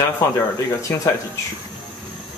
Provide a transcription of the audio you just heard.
先放点这个青菜进去。